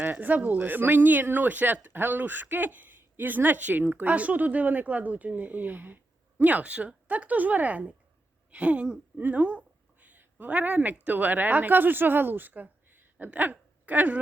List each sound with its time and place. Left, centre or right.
0.0 s speech: right
9.2 s a sound: right
11.0 s a woman's voice: right